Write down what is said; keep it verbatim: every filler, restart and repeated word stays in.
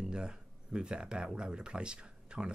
uh, move that about all over the place kind of.